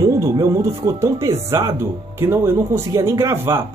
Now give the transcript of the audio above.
Meu mundo ficou tão pesado que eu não conseguia nem gravar.